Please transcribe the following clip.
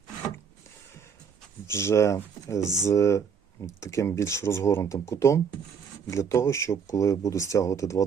Вже з таким більш розгорнутим кутом, для того, щоб коли буду стягувати два